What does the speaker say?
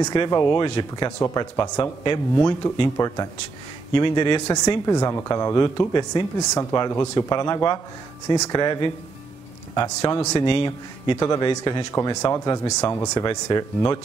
Inscreva hoje, porque a sua participação é muito importante. E o endereço é simples lá no canal do YouTube, é simples, Santuário do Rocio Paranaguá. Se inscreve, aciona o sininho e toda vez que a gente começar uma transmissão você vai ser notificado.